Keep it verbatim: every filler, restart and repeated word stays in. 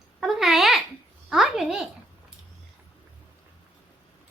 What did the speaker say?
ปลาหมึกหายอ่ะ อ๋อ อยู่นี่